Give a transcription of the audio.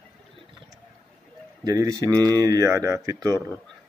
Jadi di sini dia ada fitur.